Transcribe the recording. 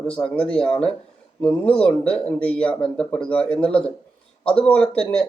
ഒരു സംഗതിയാണ് നിന്നുകൊണ്ട് എന്ത് ചെയ്യുക, ബന്ധപ്പെടുക എന്നുള്ളത്. അതുപോലെ തന്നെ.